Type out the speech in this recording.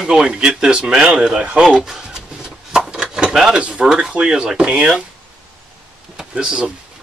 I'm going to get this mounted, I hope, about as vertically as I can. This is a